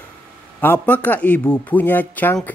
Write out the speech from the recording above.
Apakah ibu punya cangkir?